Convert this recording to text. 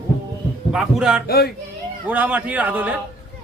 বাঁকুড়ার পোড়ামাটির আদলে।